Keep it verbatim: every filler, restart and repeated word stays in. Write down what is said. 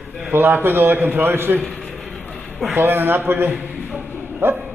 Polako dole kontroliši. Kolena napolje. Hop.